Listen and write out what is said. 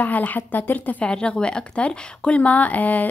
لحتى ترتفع الرغوة أكتر. كل ما.